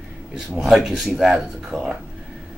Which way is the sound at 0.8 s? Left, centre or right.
Centre.